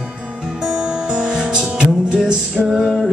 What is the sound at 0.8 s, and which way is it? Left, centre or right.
Music, centre.